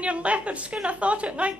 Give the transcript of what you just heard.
your leopard skin, I thought it might.